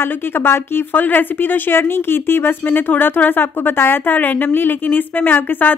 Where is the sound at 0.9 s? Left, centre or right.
Left.